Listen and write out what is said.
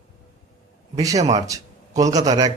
20শে March কলকাতার এক